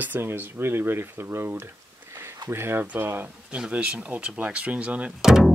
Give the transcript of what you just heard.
This thing is really ready for the road. We have Novation Ultrablack strings on it.